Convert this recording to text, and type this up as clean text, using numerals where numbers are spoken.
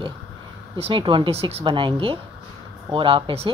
इसमें 26 बनाएंगे और आप ऐसे।